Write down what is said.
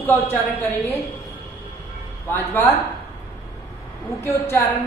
का उच्चारण करेंगे 5 बार। ऊ के उच्चारण।